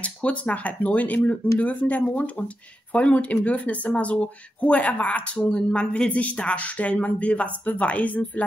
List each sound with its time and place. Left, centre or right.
0.0 s speech: left